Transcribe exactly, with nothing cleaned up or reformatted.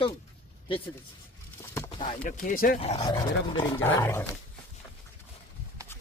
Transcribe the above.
또 됐어, 됐어. 자, 이렇게 해서 여러분들이 이제.